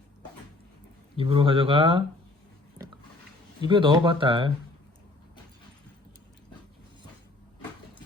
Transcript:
입으로 가져가. 입에 넣어봐, 딸.